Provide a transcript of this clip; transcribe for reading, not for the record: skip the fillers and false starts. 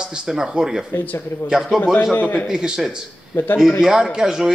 Τη στεναχώρια, φίλε. Έτσι ακριβώς. Και αυτό μπορείς να το πετύχεις έτσι. Η διάρκεια ζωής.